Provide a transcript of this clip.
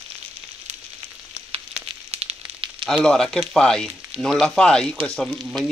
Allora, che fai? Non la fai questa?